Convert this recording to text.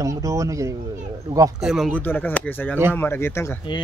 Manguddoo wanni jedhe dhugaa fakkaata. Manguddoon akkas keessa jaalmaa ammaa dhageettan ka.